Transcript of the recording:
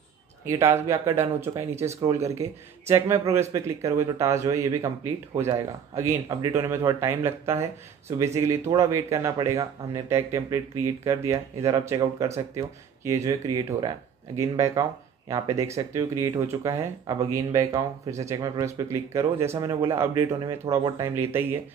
ये टास्क भी आपका डन हो चुका है। नीचे स्क्रॉल करके check my progress पे क्लिक करोगे तो टास्क जो है ये भी कंप्लीट हो जाएगा। अगेन अपडेट होने में थोड़ा टाइम लगता है, सो बेसिकली थोड़ा वेट करना पड़ेगा। हमने tag template create कर दिया है, इधर आप चेकआउट कर सकते हो कि ये जो है क्रिएट हो रहा है। अगेन बैक आओ, यहाँ पे देख सकते हो क्रिएट हो चुका है। अब अगेन बैक आओ, फिर से check my progress पे क्लिक करो। जैसा मैंने बोला अपडेट होने में थोड़ा बहुत टाइम लेता ही है।